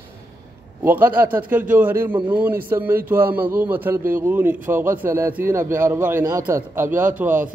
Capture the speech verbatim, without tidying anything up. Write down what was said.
Waqad atat kaljawhari lmaknuuni samaytuhaa manduumata albayquuni fowqa halaathiina biarbacin atat abyaatuhaa.